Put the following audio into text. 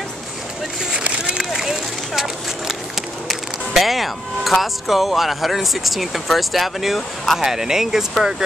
With 2, 3 or 8 sharp cheese. Bam! Costco on 116th and 1st Avenue. I had an Angus burger.